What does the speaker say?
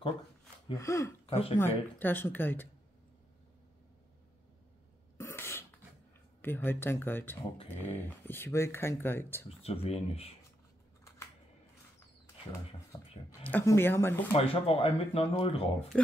Guck, hier, Guck mal, Taschengeld. Taschengeld. Behalt dein Geld. Okay. Ich will kein Geld. Das ist zu wenig. Ach, mehr haben wir nicht. Guck mal, ich habe auch einen mit einer Null drauf.